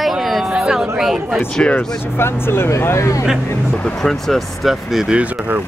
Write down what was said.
To celebrate. Cheers. Where's your Fanta, Louis? The Princess Stephanie, these are her